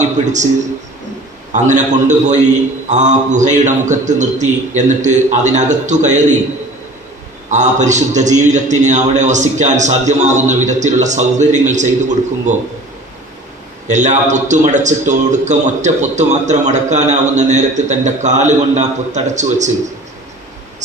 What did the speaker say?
പിടിച്ച് അങ്ങനെ കൊണ്ടുപോയി ആ ഗുഹയുടെ മുഖത്ത് നിർത്തി. എന്നിട്ട് അതിനകത്തു കയറി ആ പരിശുദ്ധ ജീവിതത്തിന് അവിടെ വസിക്കാൻ സാധ്യമാകുന്ന വിധത്തിലുള്ള സൗകര്യങ്ങൾ ചെയ്തു കൊടുക്കുമ്പോൾ എല്ലാ പൊത്തുമടച്ചിട്ട് ഒടുക്കം ഒറ്റ പൊത്ത് മാത്രം അടക്കാനാവുന്ന നേരത്ത് തന്റെ കാലുകൊണ്ട് ആ പൊത്തടച്ചു വെച്ച്.